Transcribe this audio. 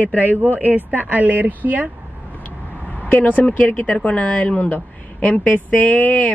Traigo esta alergia que no se me quiere quitar con nada del mundo. Empecé